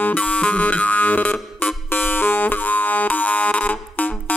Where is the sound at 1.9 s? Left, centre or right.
Left.